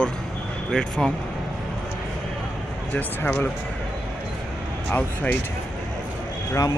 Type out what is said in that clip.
Platform. Just have a look outside. Ram.